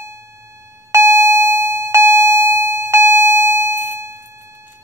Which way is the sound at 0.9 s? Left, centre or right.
Right.